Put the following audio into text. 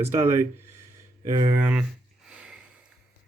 Jest dalej.